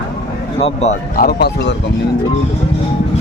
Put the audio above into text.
সব বাদ, আরো 5,000 কম নিবেন।